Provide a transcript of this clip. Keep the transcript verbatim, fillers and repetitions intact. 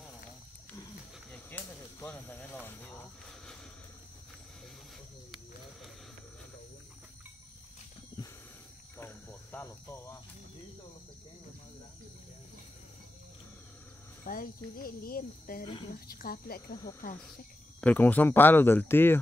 Y aquí donde se esconden también los bandidos. Hay más posibilidad para controlarlo a uno. Para botarlo todo, va. Sí, todos los pequeños, los más grandes. Pero como son palos del tío.